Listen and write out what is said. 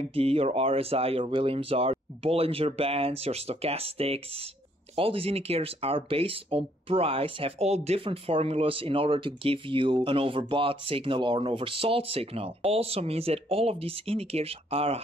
Your RSI, your Williams R, Bollinger Bands, your stochastics. All these indicators are based on price, have all different formulas in order to give you an overbought signal or an oversold signal. Also means that all of these indicators are